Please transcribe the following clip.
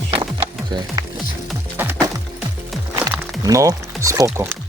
Okej. No, spoko.